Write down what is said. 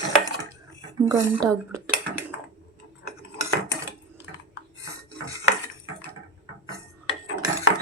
ಗಂಟಾಗ್ಬಿಡ್ತು.